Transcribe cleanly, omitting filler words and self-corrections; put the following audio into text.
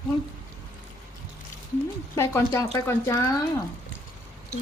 ไปก่อนจ้า ไปก่อนจ้า